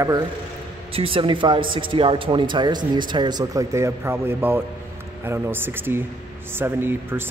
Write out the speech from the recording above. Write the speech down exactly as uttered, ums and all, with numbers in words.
two seventy-five sixty R twenty tires, and these tires look like they have probably about, I don't know, sixty, seventy percent.